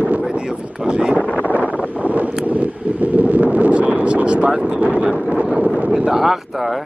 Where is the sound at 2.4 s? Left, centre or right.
Right.